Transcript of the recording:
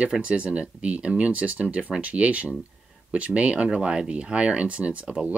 Differences in the immune system differentiation, which may underlie the higher incidence of